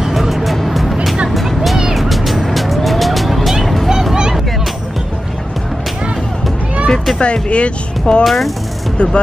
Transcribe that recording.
55 each for the.